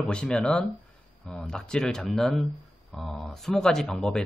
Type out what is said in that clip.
보시면은 낙지를 잡는 20가지 방법에.